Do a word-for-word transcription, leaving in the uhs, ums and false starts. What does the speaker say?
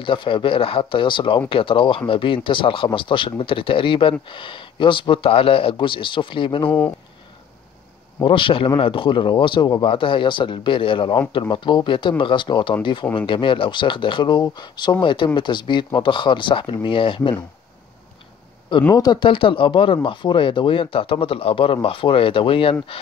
دفع بئر حتى يصل عمق يتراوح ما بين تسعة ل خمستاشر متر تقريبا، يثبت على الجزء السفلي منه مرشح لمنع دخول الرواسب، وبعدها يصل البئر إلى العمق المطلوب، يتم غسله وتنظيفه من جميع الأوساخ داخله، ثم يتم تثبيت مضخة لسحب المياه منه. النقطة الثالثة، الآبار المحفورة يدويا. تعتمد الآبار المحفورة يدويا.